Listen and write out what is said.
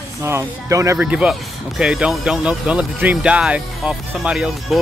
Don't ever give up, okay? Don't let the dream die off somebody else's bullshit.